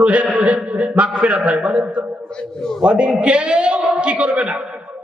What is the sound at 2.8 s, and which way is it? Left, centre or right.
A man's voice, right.